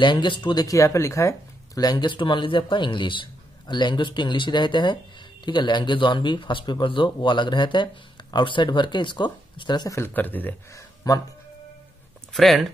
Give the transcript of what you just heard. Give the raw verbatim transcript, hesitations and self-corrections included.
Language to देखिए यहाँ पे लिखा है, तो लैंग्वेज टू मान लीजिए आपका English, language to English ही रहते हैं, ठीक है। लैंग्वेज वन भी फर्स्ट पेपर जो वो अलग रहते हैं। आउटसाइड भर के इसको इस तरह से फिल कर दीजिए। मान फ्रेंड।